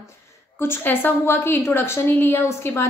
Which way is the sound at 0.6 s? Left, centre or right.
Left.